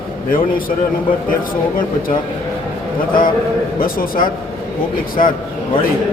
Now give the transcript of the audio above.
Revenue survey number 1349 તથા 207/7 વાળી.